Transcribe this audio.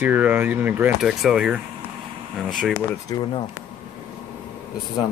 Your unit in Granta XL here, and I'll show you what it's doing now. This is on